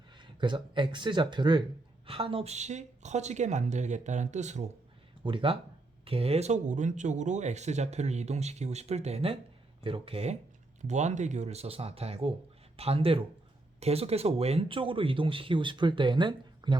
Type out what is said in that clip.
그래서 x좌표를 한없이 커지게 만들겠다는 뜻으로 우리가 계속 오른쪽으로 x좌표를 이동시키고 싶을 때에는 이렇게 무한대 기호를 써서 나타내고, 반대로 계속해서 왼쪽으로 이동시키고 싶을 때에는 그냥